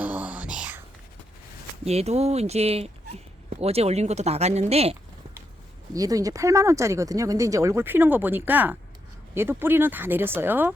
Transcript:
얘도 이제 어제 올린 것도 나갔는데 얘도 이제 8만원짜리거든요. 근데 이제 얼굴 피는 거 보니까 얘도 뿌리는 다 내렸어요.